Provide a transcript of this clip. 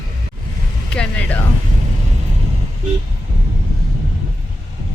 Canada.